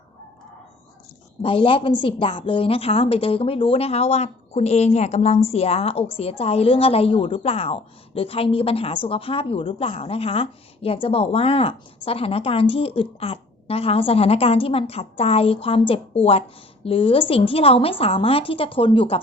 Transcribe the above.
ใบแรกเป็น10ดาบเลยนะคะใบเตยก็ไม่รู้นะคะว่าคุณเองเนี่ยกำลังเสียอกเสียใจเรื่องอะไรอยู่หรือเปล่า หรือใครมีปัญหาสุขภาพอยู่หรือเปล่านะคะ อยากจะบอกว่าสถานการณ์ที่อึดอัดนะคะ สถานการณ์ที่มันขัดใจความเจ็บปวด หรือสิ่งที่เราไม่สามารถที่จะทนอยู่กับ